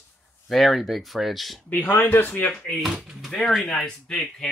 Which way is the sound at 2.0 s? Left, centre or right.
Left.